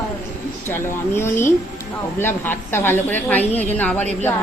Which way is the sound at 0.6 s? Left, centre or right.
Centre.